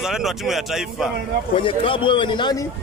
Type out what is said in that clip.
Mzalendo wa timu ya taifa. Kwenye klabu wewe ni nani?